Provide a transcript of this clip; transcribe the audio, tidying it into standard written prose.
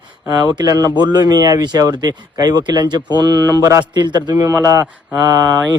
वकिलांना बोललो मी या विषयावरती. काही वकिलांचे फोन नंबर असतील तर तुम्ही मला.